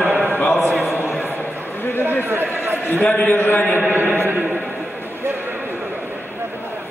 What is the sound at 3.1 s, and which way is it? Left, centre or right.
Speech, left.